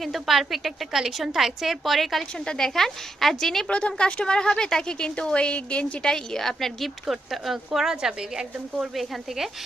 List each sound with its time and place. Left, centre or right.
0.0 s a woman's voice: centre
2.5 s a woman's voice: centre
3.7 s speech: left
6.0 s a woman's voice: centre
6.5 s a woman's voice: centre